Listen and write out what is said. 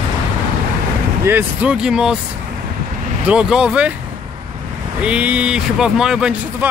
Jest drugi most drogowy i chyba w maju będzie.